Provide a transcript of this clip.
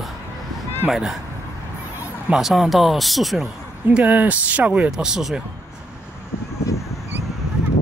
买的，马上到4岁了，应该下个月到4岁了。